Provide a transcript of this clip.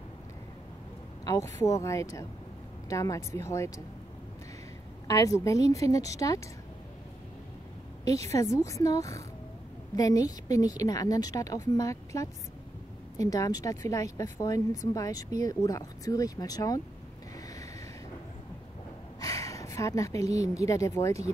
Auch Vorreiter, damals wie heute. Also, Berlin findet statt. Ich versuch's noch. Wenn nicht, bin ich in einer anderen Stadt auf dem Marktplatz. In Darmstadt vielleicht bei Freunden zum Beispiel oder auch Zürich, mal schauen. Fahrt nach Berlin, jeder, der wollte, jeder.